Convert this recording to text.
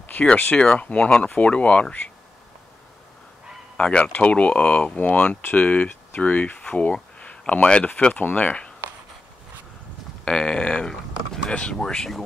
Kyocera 140 waters. I got a total of 1, 2, 3, 4. I'm gonna add the fifth one there. And this is where she's going.